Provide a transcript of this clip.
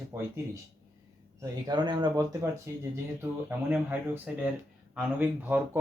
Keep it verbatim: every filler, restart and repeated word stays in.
পঁয়ত্রিশ। তো এই কারণে আমরা বলতে পারছি যে যেহেতু অ্যামোনিয়াম হাইড্রোক্সাইডের আণবিক ভর কম।